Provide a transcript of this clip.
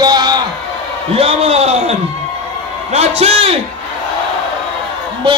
Yeah, man. Nachi.